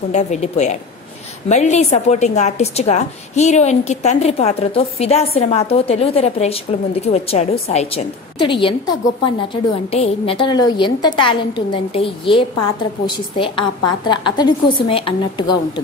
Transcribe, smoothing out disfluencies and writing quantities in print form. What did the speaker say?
వెళ్ళిపోయాడు. మళ్లీ supporting ఆర్టిస్టుగా heroine కి తండ్రి పాత్రతో ఫిదా సినిమాతో తెలుగుతెర ప్రేక్షకుల ముందుకి వచ్చాడు సాయిచంద్. ఇతడు ఎంత గొప్ప నటుడు అంటే, నటనలో ఎంత టాలెంట్ ఉందంటే ఏ పాత్ర పోషిస్తే ఆ పాత్ర అతడి కోసమే అన్నట్టుగా ఉంటుంది.